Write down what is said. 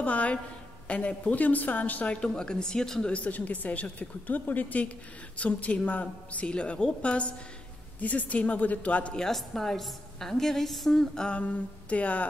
Eine Podiumsveranstaltung, organisiert von der Österreichischen Gesellschaft für Kulturpolitik zum Thema Seele Europas. Dieses Thema wurde dort erstmals angerissen. Der